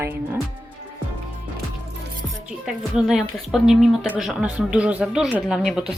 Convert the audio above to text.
Fajne. Słuchajcie, i tak wyglądają te spodnie, mimo tego, że one są dużo za duże dla mnie, bo to